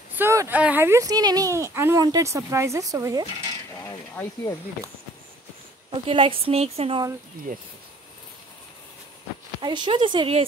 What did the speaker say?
So, have you seen any unwanted surprises over here? I see every day. Okay, like snakes and all? Yes. Are you sure this area is